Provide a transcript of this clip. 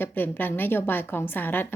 จะเปลี่ยนแปลงนโยบายของสหรัฐ